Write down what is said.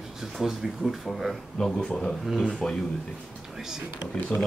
Supposed to be good for her. Not good for her, good for you, you see. I see. Okay, so now.